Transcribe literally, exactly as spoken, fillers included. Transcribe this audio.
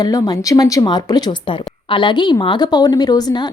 మంచి మంచి మార్పులు చూస్తారు. అలాగే ఈ మాఘ పౌర్ణమి రోజున.